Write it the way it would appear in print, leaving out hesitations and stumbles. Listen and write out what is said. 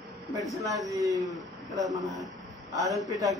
Medicine అది ఇక్కడ మన ఆర్ఎంపీ డాక్టర్.